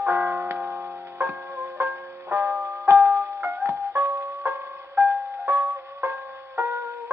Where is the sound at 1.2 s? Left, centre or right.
Right.